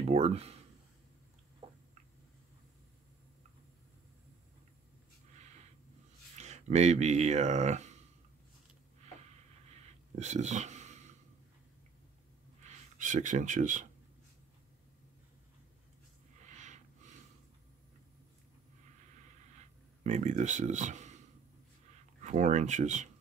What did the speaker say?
Board. Maybe this is 6 inches. Maybe this is 4 inches.